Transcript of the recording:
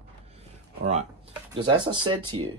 All right, because as I said to you,